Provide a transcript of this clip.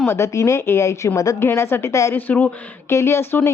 मदतीने AIची मदत घेण्यासाठी तयारी सुरू केली असून.